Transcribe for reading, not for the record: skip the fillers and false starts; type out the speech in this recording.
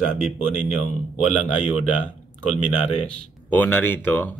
Sabi po ninyong walang ayuda, Colmenares. Una rito,